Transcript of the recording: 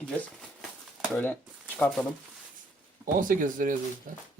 Çekeceğiz. Şöyle çıkartalım. 18 lira yazıyor zaten.